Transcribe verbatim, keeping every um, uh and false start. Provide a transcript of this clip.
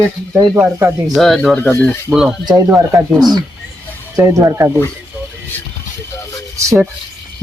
જય દ્વારકાધીશ. જય દ્વારકાધીશ, બોલો. જય દ્વારકાધીશ, જય દ્વારકાધીશ શેઠ.